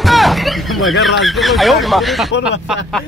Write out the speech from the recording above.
مگر رَز کِلوٗ چھُ کھوٚن وَسان۔